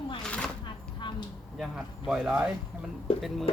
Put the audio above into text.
ใหม่หัดทำ อย่าหัดบ่อยหลายให้มันเป็นมือ